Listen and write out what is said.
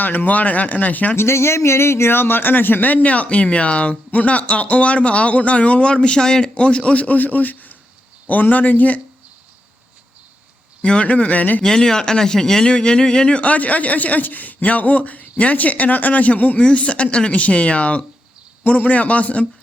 Yani bu arada arkadaşlar gideceğim yere gidiyor ama arkadaşlar ben ne yapayım ya? Burada kapı var mı? Aa, burada yol var mı şair? Oş oş oş oş. Ondan önce gördü mü beni? Geliyor arkadaşlar, geliyor geliyor geliyor. Aç aç aç aç. Ya bu gerçekten arkadaşlar bu büyük sıkıntılı bir şey ya. Bunu buraya bastım.